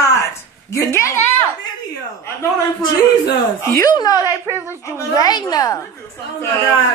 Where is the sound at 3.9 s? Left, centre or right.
Left.